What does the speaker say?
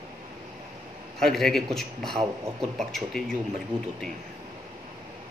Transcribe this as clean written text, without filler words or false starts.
हर ग्रह के कुछ भाव और कुछ पक्ष होते हैं जो मजबूत होते हैं।